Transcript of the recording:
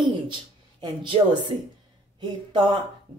Rage and jealousy. He thought